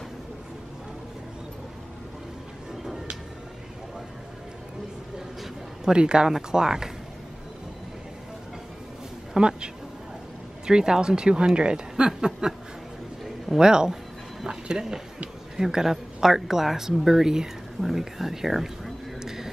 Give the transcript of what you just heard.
What do you got on the clock? How much? 3,200. Well, not today. We've got a art glass birdie. What do we got here?